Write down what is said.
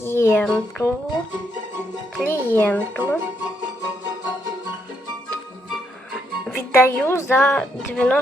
Клієнту. Віддаю за 90.